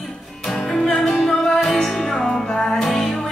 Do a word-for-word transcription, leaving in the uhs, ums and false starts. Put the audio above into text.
Remember, nobody's a nobody.